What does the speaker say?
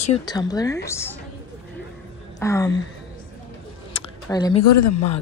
Cute tumblers. All right, let me go to the mug.